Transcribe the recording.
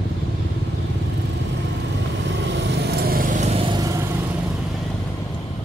(no speech)